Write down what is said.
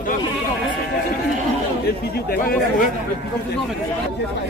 Ele pediu 10.